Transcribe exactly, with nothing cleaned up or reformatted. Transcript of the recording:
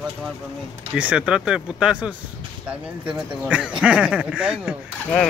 Va a tomar por mí. ¿Y se trata de putazos? También se mete por mí. Tengo. Claro.